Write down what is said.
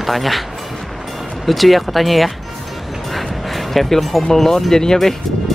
Kotanya lucu ya kotanya ya. Kayak film Home Alone jadinya, Be.